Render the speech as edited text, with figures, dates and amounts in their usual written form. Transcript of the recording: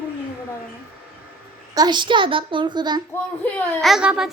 Burnunu kırarım. Kaçtı adam korkudan. Korkuyor ya. Ay kapat.